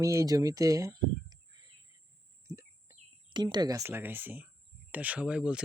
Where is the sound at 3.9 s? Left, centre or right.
Right; by 5.6 s centre.